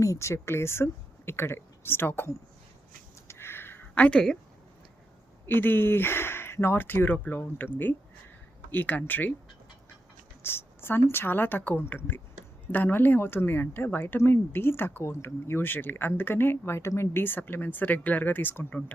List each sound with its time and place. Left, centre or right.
0.0 s speech: left
3.2 s a sound: left
5.5 s speech: left
10.4 s speech: left